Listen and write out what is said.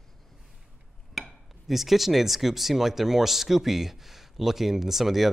These KitchenAid scoops seem like they're more scoopy looking than some of the